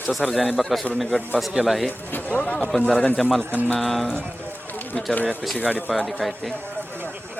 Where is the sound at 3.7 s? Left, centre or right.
Centre.